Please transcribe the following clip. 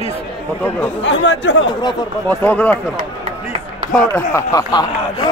Photographer. Photographer. Please.